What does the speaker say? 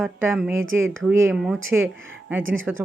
ঘরটা মেজে ধুয়ে মুছে জিনিসপত্র।